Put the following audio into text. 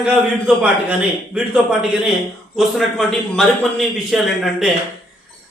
వీటితో పాటుగానే వస్తున్నటువంటి మరికొన్ని విషయాలు ఏంటంటే,